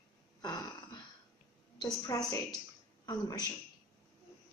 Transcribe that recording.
Just press it on the machine.